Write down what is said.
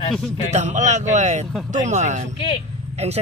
Kita melag we, tuman.